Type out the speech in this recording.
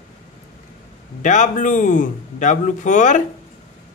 W, W for.